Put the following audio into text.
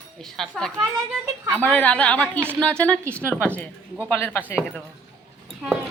এই ষাঁড়টাকে। সকালে যদি আমার ওই রাধা, আমার কৃষ্ণ আছে না, কৃষ্ণর পাশে, গোপালের পাশে রেখে দেবো। হ্যাঁ।